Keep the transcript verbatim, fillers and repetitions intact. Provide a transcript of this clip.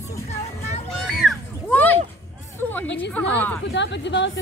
Ой! Вы не знаете, куда подевался.